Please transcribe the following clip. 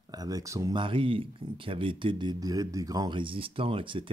Avec son mari, qui avait été des grands résistants, etc.